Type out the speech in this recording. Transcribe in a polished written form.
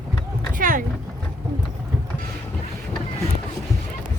Challenge.